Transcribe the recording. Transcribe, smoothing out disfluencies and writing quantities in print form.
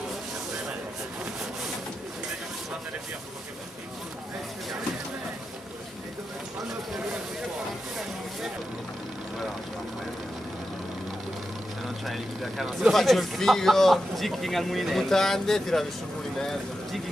Se non c'è il Io faccio il figo, Jigging al mulinello. Mutande, tiravi sul mulinello.